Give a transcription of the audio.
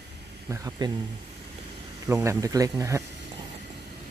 นะครับเป็น โรงแรมเล็กๆนะฮะ